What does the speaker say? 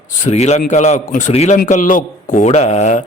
శ్రీలంకల్లో కూడా.